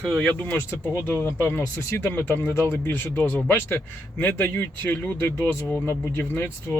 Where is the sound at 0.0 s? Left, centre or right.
Centre.